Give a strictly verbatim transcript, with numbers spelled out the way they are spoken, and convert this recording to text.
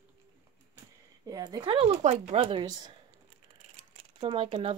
Yeah, they kind of look like brothers from like another.